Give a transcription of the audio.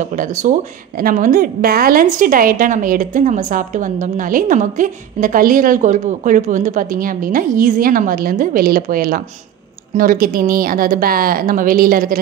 கூடாது. ஸோ நம்ம வந்து பேலன்ஸ்டு டயட்டாக நம்ம எடுத்து நம்ம சாப்பிட்டு வந்தோம்னாலே நமக்கு இந்த கல்லீரல் கொழுப்பு வந்து பார்த்திங்க அப்படின்னா ஈஸியாக நம்ம அதுலேருந்து வெளியில் போயிடலாம். நொறுக்கு தீனி, அதாவது நம்ம வெளியில் இருக்கிற.